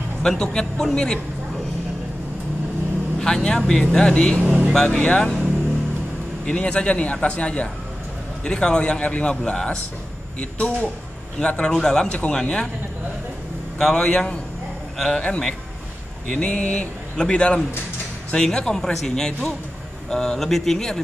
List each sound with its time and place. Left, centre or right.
0.2 s speech: centre
3.2 s speech: centre
4.5 s speech: right
4.8 s a man's voice: left
6.4 s a man's voice: centre
13.7 s a man's voice: centre